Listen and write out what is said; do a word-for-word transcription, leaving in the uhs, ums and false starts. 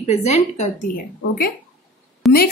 Represent करती है। Okay, next.